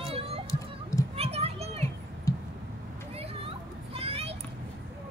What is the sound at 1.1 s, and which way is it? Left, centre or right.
Children playing, right.